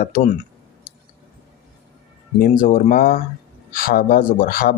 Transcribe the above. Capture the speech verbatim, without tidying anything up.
তুন। মিম জবর মা, হা বা জবর হাব।